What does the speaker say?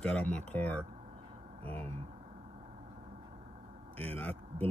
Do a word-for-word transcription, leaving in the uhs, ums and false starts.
Got out my car, um, and I believe.